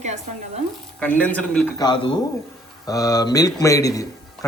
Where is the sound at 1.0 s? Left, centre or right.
Centre.